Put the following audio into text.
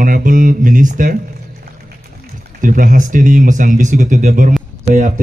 Honorable Minister Tripura Hasteni Masang Brishaketu Debbarma.